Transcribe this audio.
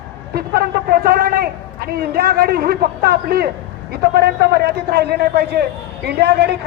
तिथपर्यंत पोहोचवला नाही. आणि इंडिया आघाडी ही फक्त आपली इथपर्यंत मर्यादित राहिली नाही पाहिजे. इंडिया आघाडी.